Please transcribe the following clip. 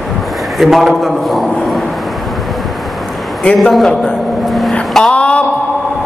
ये मालिक का निज़ाम है, इदां करता है। आप।